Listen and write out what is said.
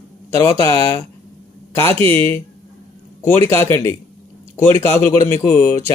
తర్వాత కాకి, కోడి కాకండి. కోడి కాకులు కూడా మీకు.